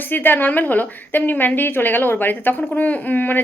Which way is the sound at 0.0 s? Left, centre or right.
Left.